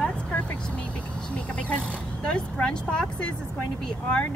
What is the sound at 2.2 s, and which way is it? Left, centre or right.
Speech, centre.